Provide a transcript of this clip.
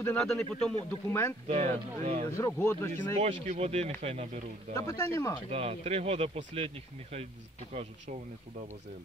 Буде наданий по тому документ, срок годності, на який. Із бочки води нехай наберуть. Да. Та питань немає. Да. 3 года последніх нехай покажуть, що вони туди возили.